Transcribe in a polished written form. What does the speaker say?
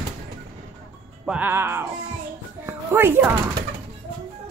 Wow. Oh yeah.